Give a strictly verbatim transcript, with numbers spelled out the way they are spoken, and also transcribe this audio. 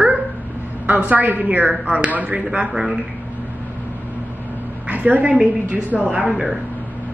Oh, sorry you can hear our laundry in the background. I feel like I maybe do smell lavender.